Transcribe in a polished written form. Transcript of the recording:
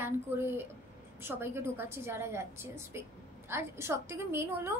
Scan করে সবাইকে ঢোকাচ্ছে যারা যাচ্ছে। আর সব থেকে মেন হলো।